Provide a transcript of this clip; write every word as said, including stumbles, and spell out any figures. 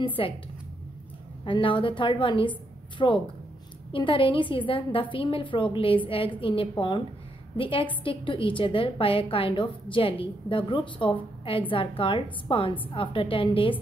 Insect. And now the third one is frog. In the rainy season, the female frog lays eggs in a pond. The eggs stick to each other by a kind of jelly. The groups of eggs are called spawns. After ten days,